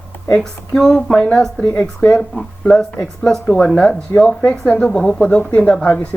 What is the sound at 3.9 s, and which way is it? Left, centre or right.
Speech, centre.